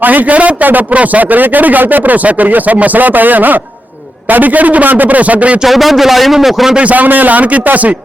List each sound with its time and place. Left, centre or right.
0.0 s a man's voice: right
5.6 s speech: centre
6.7 s a man's voice: right